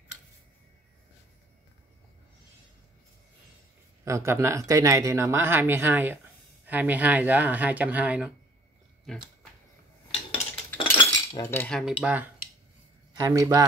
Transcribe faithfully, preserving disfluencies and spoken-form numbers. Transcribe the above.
À, cặp này, cây này thì là mã hai mươi hai, hai mươi hai giá là hai trăm hai mươi nó. Và đây hai mươi ba, hai mươi ba.